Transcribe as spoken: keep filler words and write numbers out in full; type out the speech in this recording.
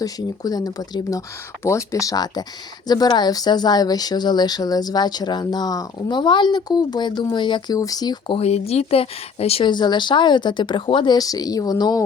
Що нікуди не потрібно поспішати. Забираю все зайве, що залишили з вечора на умивальнику, бо я думаю, як і у всіх, в кого є діти, щось залишають, а ти приходиш і воно.